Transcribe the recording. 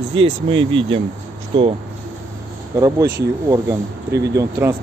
Здесь мы видим, что рабочий орган приведен в